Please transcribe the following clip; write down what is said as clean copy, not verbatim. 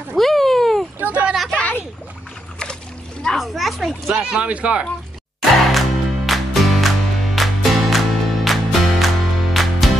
Woo! Don't throw it outside. No. Splash, Mommy's car.